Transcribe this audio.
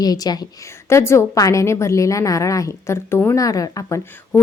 घ्यायची आहे. तर जो पाण्याने भरलेला नारळ आहे तर तो नारळ आपण.